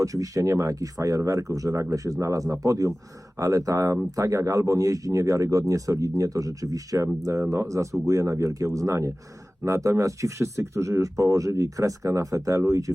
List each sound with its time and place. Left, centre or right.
0.0 s speech: right